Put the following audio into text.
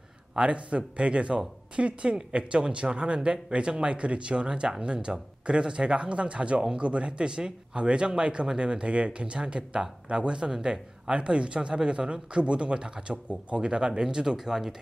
RX100에서 tilting 액정은 지원하는데 외장 마이크를 지원하지 않는 점. 그래서 제가 항상 자주 언급을 했듯이 외장 마이크만 되면 되게 괜찮겠다 라고 했었는데 알파 6400에서는 그 모든 걸 다 갖췄고 거기다가 렌즈도 교환이